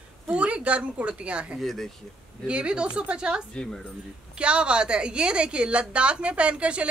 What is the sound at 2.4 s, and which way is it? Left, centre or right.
A woman's voice, right.